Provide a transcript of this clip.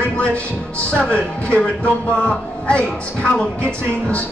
English, 7 Kieran Dunbar, 8 Callum Gittings,